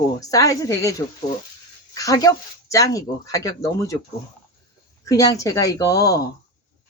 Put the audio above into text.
사이즈 되게 좋고 가격 짱이고 가격 너무 좋고 그냥 제가 이거.